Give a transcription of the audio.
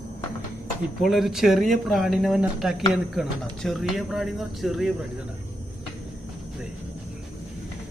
ഇപ്പോൾ ഒരു ചെറിയ പ്രാണിനെ അവൻ അറ്റാക്ക് ചെയ്യാൻ നിൽക്കുകയാണ് കേട്ടോ. ചെറിയ പ്രാണി എന്ന് പറഞ്ഞാൽ ചെറിയ പ്രാണി തന്നെ.